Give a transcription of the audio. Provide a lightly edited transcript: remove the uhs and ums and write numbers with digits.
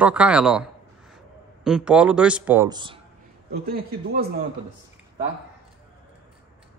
Trocar ela, ó. Um polo, dois polos. Eu tenho aqui duas lâmpadas, tá?